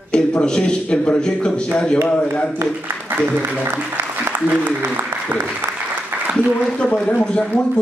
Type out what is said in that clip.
El proyecto que se ha llevado adelante desde el 2003. Digo esto porque tenemos que ser muy